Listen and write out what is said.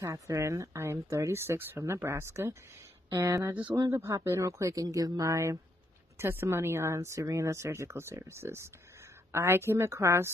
Catherine. I am 36 from Nebraska, and I just wanted to pop in real quick and give my testimony on Sirena Surgical Services. I came across